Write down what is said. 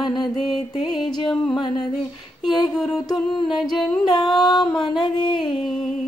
మనదే తేజం మనదే, ఎగురుతున్న జెండా మనదే.